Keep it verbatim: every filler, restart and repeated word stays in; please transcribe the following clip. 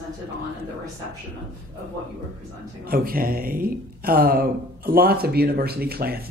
On and the reception of, of what you were presenting on. Okay. Uh, lots of university classes.